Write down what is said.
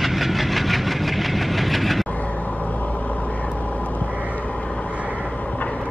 (no speech)